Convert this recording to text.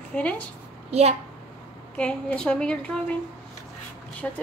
Finish? Yeah. Okay, you show me your drawing. Show to